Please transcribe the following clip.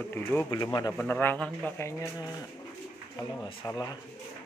Dulu belum ada penerangan pakainya, kalau nggak salah.